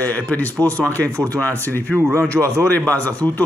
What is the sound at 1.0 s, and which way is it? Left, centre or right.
Speech, right.